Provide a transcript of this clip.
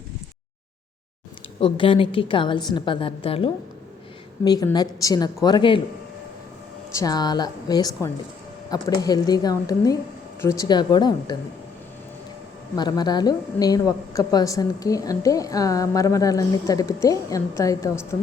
ఉగ్గానికి కావలసిన పదార్థాలు, మీకు నచ్చిన కూరగాయలు చాలా వేసుకోండి, అప్పుడే హెల్తీగా ఉంటుంది, రుచిగా కూడా ఉంటుంది. మరమరాలు నేను ఒక్క పర్సన్కి అంటే మరమరాలన్నీ తడిపితే ఎంత అయితే వస్తుందో.